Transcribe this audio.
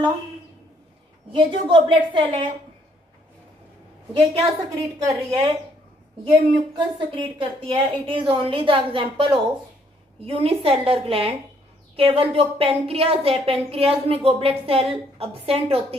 ये जो goblet cell है ये क्या सक्रीट कर रही है? ये म्यूकस सक्रीट करती है। It is only the example of unicellular gland. केवल जो पेनक्रियाज है, पेनक्रियाज में goblet cell absent होती।